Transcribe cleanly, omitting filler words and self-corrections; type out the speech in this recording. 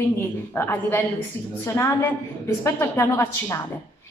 Quindi a livello istituzionale rispetto al piano vaccinale.